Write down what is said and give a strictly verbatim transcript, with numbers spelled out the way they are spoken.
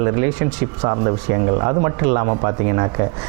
Relationship சார்ந்த விஷயங்கள். அது மட்டும் இல்லாமல் பார்த்தீங்கன்னாக்க.